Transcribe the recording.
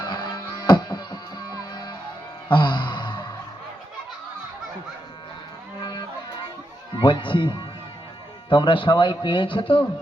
বলছি তোমরা সবাই পেয়েছো তো?